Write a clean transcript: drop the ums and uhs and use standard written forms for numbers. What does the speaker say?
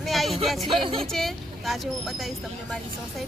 અમે આવી ગયા છીએ નીચે. તો આજે હું બતાવીશ તમને મારી સોસાયટી.